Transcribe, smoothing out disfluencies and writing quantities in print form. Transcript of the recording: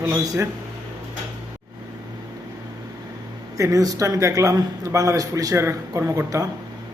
বলা হয়েছে। এই নিউজটা আমি দেখলাম বাংলাদেশ পুলিশের কর্মকর্তা।